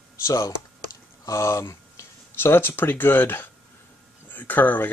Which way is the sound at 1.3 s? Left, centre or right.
Left.